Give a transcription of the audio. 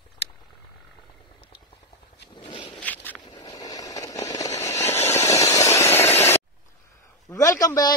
Welcome back.